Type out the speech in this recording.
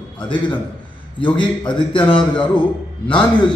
అదేవిధంగా యోగి ఆదిత్యనాథ్ గారు నా నియోజక